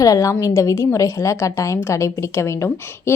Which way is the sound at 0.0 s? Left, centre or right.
Left.